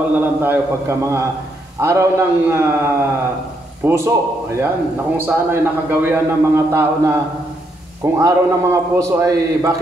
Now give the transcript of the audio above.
Na lang tayo pagka mga araw ng puso. Ayan, na kung saan ay nakagawian ng mga tao na kung araw ng mga puso ay bakit